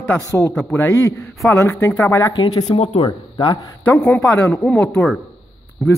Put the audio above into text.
Solta por aí falando que tem que trabalhar quente esse motor, tá? Então, comparando o motor do